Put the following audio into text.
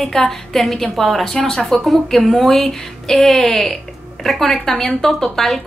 Tener mi tiempo de adoración, o sea, fue como que muy reconectamiento total.